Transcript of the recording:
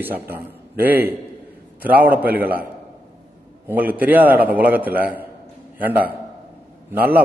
சாப்பிட்டாங்க. டேய் திராவிட பயல்களா, உங்களுக்கு தெரியாதாடா அந்த உலகத்தில்? ஏண்டா நல்லா.